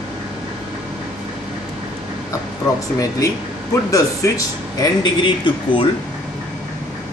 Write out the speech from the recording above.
Approximately. Put the switch N degree to cool.